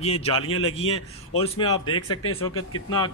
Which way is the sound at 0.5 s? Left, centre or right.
Left.